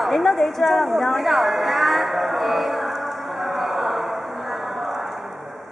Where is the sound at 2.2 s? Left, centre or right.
Centre.